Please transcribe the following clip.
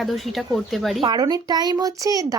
একাদশীটা করতে পারি। পারণের টাইম হচ্ছে।